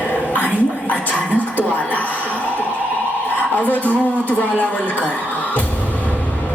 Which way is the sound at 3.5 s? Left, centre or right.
Left.